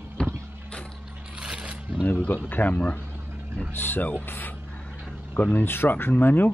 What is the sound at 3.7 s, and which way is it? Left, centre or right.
Speech, left.